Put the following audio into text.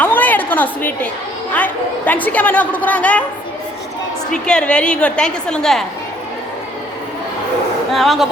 அவங்களே எடுக்கணும் ஸ்வீட்டு. தன்ஷிகா என்ன கொடுக்குறாங்க? Sticker. Very good, thank you சொல்லுங்க. வாங்க.